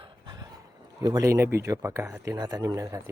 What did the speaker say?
Hiwalay na video pagka tinatanim na natin.